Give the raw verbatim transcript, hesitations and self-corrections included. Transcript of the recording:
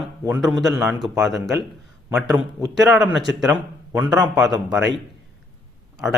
ஒன்று முதல் நான்கு பாதங்கள் மற்றும் உத்திராடம் நட்சத்திரம் ஒன்றாம் பாதம் வரை.